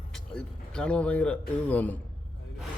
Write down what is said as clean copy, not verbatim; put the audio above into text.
ഇത് കാണുമ്പോൾ ഭയങ്കര ഇത് തോന്നും.